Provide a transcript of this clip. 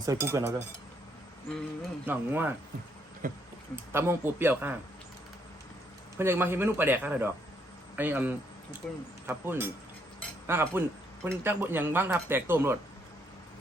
ใส่กูเกิลเอาเด้อ น้องงัว ตำมงปูเปรี้ยวค่ะ เพิ่นอยากมาเห็นเมนูปลาแดกค่ะแต่ดอก อันนี้อัน ขับปุ้น มาขับปุ้นเพิ่นจักบ่หยังบ้างทับแตกต้มรส